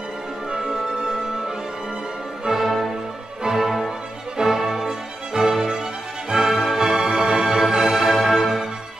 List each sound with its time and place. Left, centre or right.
0.5 s music: right
2.5 s music: centre